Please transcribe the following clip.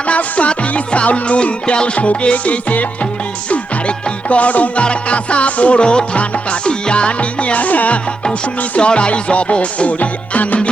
আনাজপাতি চাউল নুন তেল সগে গেছে পুরি। আরে কি করঙ্গার কাঁচা বড় ধান কাটিয়া নিয়া কুসুমি চড়াই জব করি। আন্দি।